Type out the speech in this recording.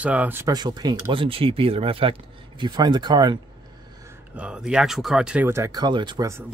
Special paint. It wasn't cheap either. Matter of fact, if you find the car, the actual car today with that color, it's worth